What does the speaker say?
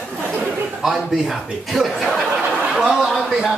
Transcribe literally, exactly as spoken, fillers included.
I'm be happy. Good. Well, I'm be happy.